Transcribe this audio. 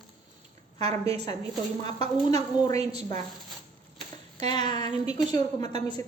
Harvestan. Ito, yung mga paunang orange ba. Kaya hindi ko sure kung matamis.